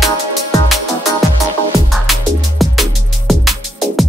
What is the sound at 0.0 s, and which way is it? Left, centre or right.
Music, centre.